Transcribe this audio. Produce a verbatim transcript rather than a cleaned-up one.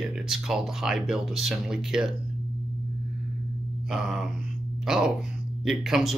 It's called the High Build Assembly Kit. Um, oh, it comes